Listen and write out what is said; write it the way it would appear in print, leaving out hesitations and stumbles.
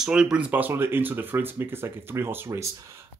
Slowly brings Barcelona into the fray to make it like a three-horse race.